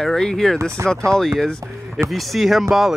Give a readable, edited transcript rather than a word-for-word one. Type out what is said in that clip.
Right here, this is how tall he is. If you see him balling,